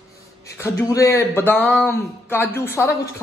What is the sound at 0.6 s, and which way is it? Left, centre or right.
Speech, centre.